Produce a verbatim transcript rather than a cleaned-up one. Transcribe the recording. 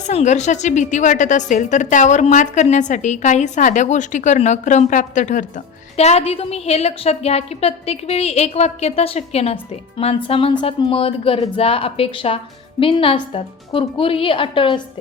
संघर्षाची भीती वाटत असेल तर त्यावर मात करण्यासाठी काही साध्या गोष्टी करणं क्रमप्राप्त ठरतं. त्याआधी तुम्ही हे लक्षात घ्या की प्रत्येक वेळी एक वाक्यता शक्य नसते. माणसा माणसात मत, गरजा, अपेक्षा भिन्न असतात. कुरकुर ही अटळ असते.